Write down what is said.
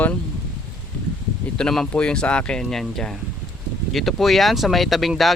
Ito naman po yung sa akin, yan dyan. Dito po yan sa may tabing dagat.